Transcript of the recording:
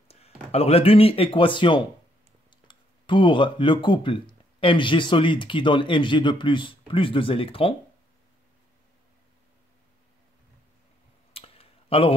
Alors la demi-équation pour le couple Mg solide qui donne Mg2+ plus 2 électrons. Alors